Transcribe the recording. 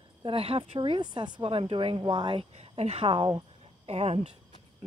that I have to reassess what I'm doing, why, and how, and